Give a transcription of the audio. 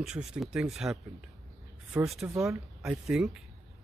Interesting things happened. First of all, I think.